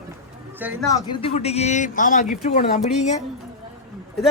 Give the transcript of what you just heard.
சரி, இந்த கிருத்தி குட்டிக்கு மாமா கிஃப்ட் கொண்டு தான் பிடிங்க. இதை.